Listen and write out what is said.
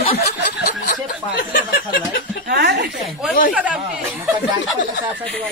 पीछे पार्टी रखल है। हैं? वही। हाँ, मतलब डायपर के साथ साथ।